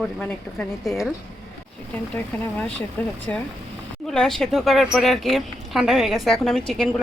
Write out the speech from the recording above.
পরিমাণ একটুখানি তেল। চিকেনটা এখানে আমার সেদ্ধ হচ্ছে। গুলো সেদ্ধ করার পরে আর কি ঠান্ডা হয়ে গেছে। এখন আমি চিকেনগুলো।